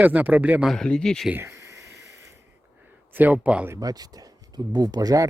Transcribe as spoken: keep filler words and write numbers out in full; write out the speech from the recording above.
Одна проблема глідічі — це опали, бачите? Тут був пожар.